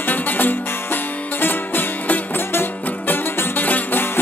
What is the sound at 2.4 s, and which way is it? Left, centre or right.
Music, left.